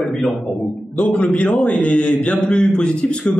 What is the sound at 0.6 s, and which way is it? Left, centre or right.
A man's voice, left.